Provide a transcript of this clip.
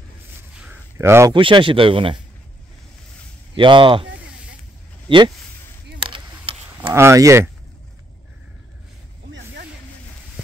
야, good shot이다, 이번에. 야. 예? 아, 예.